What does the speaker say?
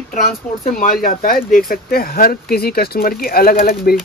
Transport से माल जाता है, देख सकते हैं हर किसी कस्टमर की अलग अलग बिल्टी।